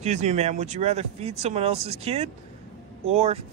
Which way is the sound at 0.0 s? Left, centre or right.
Right.